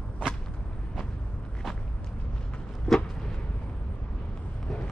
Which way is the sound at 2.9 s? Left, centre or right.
Centre.